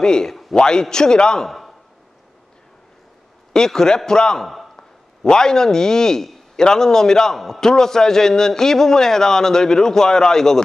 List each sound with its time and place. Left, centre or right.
0.0 s a man's voice: centre
0.3 s a sound: centre
0.6 s a man's voice: centre
3.5 s a man's voice: centre